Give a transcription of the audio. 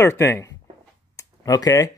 Thing. Okay.